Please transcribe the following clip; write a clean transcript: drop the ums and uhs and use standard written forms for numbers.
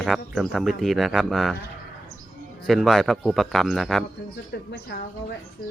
ครับเริ่มทำพิธีนะครับ เส้นไหว้พระครูประกรรมนะครับ ถึงสตึกเมื่อเช้าก็แวะซื้อ